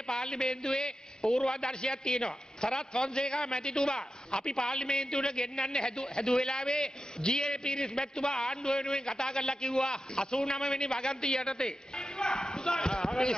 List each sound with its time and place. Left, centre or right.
0.1 s a man's voice: centre
1.2 s a man's voice: centre
1.6 s a man's voice: centre